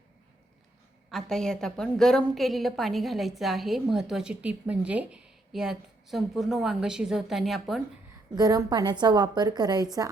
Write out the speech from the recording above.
आता यात आपण गरम केलेलं पाणी घालायचं आहे. महत्त्वाची टीप म्हणजे यात संपूर्ण वांगं शिजवताना आपण गरम पाण्याचा वापर करायचा.